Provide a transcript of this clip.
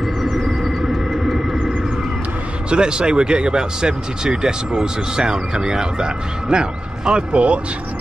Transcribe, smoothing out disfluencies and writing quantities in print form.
So let's say we're getting about 72 decibels of sound coming out of that. Now, I've bought